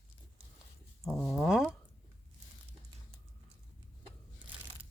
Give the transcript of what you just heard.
O.